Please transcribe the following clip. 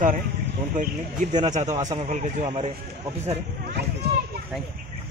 है, तो उनको एक गिफ्ट देना चाहता हूँ आसाम राइफल के जो हमारे ऑफिसर हैं। Thank you.